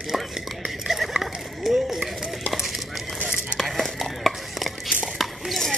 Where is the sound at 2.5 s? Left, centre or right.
Centre.